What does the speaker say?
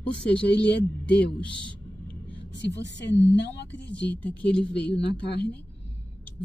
Ou seja, ele é Deus. Se você não acredita que ele veio na carne,